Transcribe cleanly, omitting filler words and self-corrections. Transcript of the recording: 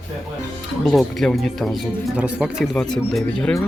Блок для унітазу. Зараз в акції 29 гривень.